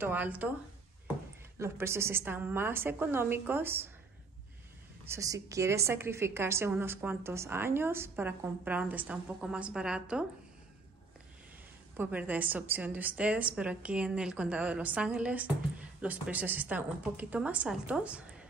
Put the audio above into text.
Alto. Los precios están más económicos. So, si quiere sacrificarse unos cuantos años para comprar donde está un poco más barato, pues verdad, es opción de ustedes. Pero aquí en el condado de Los Ángeles los precios están un poquito más altos.